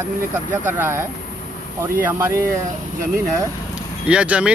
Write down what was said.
आदमी ने कब्जा कर रहा है और ये हमारी ज़मीन है। यह जमीन।